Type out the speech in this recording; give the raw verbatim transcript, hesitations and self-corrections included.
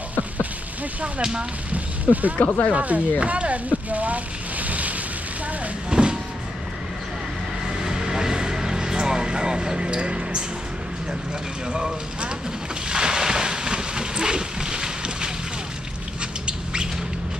会杀人吗？高赛嘛毕业啊。杀人有啊，杀人。开往开往开学，啊。